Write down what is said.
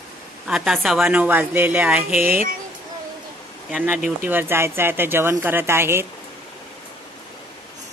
आता 9:15 वाजलेले आहेत. यांना ड्युटीवर जायचं आहे, तर जेवण करत आहेत.